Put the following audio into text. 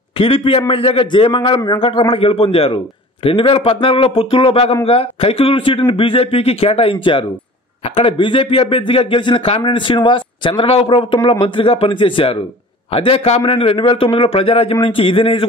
TDP ఎమ్మెల్యేగా జయమంగళం వెంకటరమణ గెలుపొందారు. 2014లో పొత్తుల్లో భాగంగా కైకలూరు సీటును బీజేపీకి కేటాయించారు. అక్కడ బీజేపీ అభ్యర్థిగా గెలిచిన కామినేని శ్రీనివాస్ చంద్రబాబు ప్రభుత్వంలో మంత్రిగా పనిచేశారు. అదే కామినేని 2009లో ప్రజారాజ్యం నుంచి ఇదే.